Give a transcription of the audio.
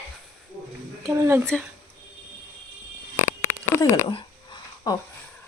কেমন লাগছে? কোথায় গেল? ও।